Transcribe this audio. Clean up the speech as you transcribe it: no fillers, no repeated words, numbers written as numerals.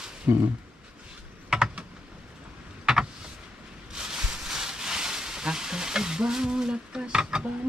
Kakaibang lakas pa.